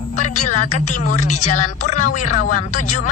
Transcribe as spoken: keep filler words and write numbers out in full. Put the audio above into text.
Pergilah ke timur di Jalan Purnawirawan tujuh.